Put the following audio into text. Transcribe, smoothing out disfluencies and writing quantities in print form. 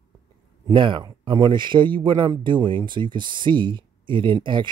Now, I'm going to show you what I'm doing so you can see it in action.